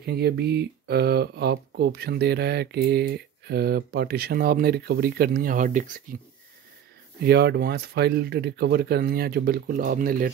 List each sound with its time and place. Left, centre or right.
0.0 s speech: right
7.2 s speech: right